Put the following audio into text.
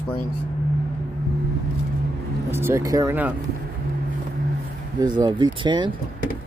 Springs. Let's check Karen out. This is a V10.